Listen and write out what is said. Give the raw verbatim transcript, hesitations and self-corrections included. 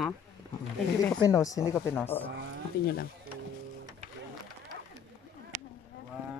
Hindi ko pinos, hindi ko pinos. Continue lang.